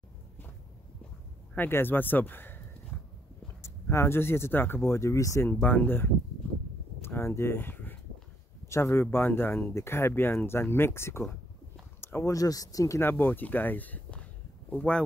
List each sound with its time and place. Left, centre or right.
1.7 s speech: left
2.9 s a sound: centre
3.6 s speech: left
5.5 s speech: left
8.6 s speech: left
12.0 s a sound: left
12.3 s speech: left
13.0 s speech: left